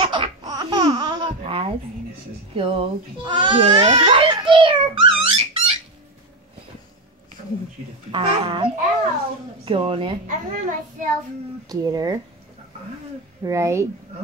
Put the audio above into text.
I go get her right there. I'm gonna I hurt myself. Get her right.